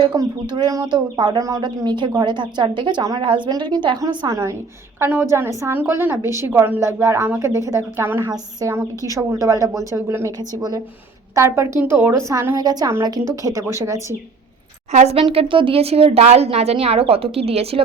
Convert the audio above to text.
এরকম ভুতুরের মতো পাউডার মাউডার মেখে ঘরে থাকছে। আর দেখেছো আমার হাজব্যান্ডের কিন্তু এখনও স্নান হয়নি, কারণ ও জানে স্নান করলে না বেশি গরম লাগবে। আর আমাকে দেখে দেখো কেমন হাসছে, আমাকে কী সব উল্টোপাল্টা বলছে ওইগুলো মেখেছি বলে। তারপর কিন্তু ওরও স্নান হয়ে গেছে, আমরা কিন্তু খেতে বসে গেছি। হাজব্যান্ডকে তো দিয়েছিল ডাল, না জানি আরও কত কী দিয়েছিল।